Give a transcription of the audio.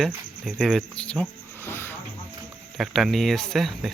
দেখতে পাচ্ছ ট্র্যাক্টর নিয়ে এসছে।